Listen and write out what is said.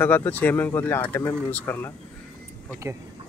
सका तो 6 mm के बदले 8 mm यूज़ करना। ओके।